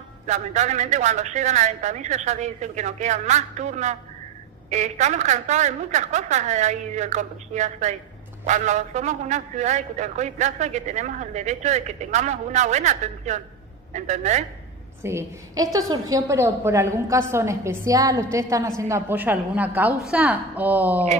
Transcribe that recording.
Lamentablemente cuando llegan a Ventanilla ya le dicen que no quedan más turnos. Estamos cansados de muchas cosas de ahí del Complejidad 6. Cuando somos una ciudad de Cutral Có y Plaza que tenemos el derecho de que tengamos una buena atención, ¿entendés? Sí. ¿Esto surgió pero por algún caso en especial? ¿Ustedes están haciendo apoyo a alguna causa o...?